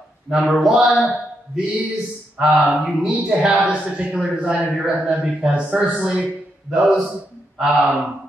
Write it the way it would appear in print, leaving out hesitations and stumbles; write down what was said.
Number one, these, you need to have this particular design of your retina because firstly, those